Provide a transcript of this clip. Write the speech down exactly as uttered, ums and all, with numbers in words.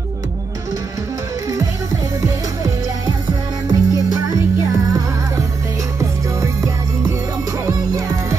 Baby, baby, baby, 자연스레 make it right, yeah. Baby, baby, story 가진 그런 player.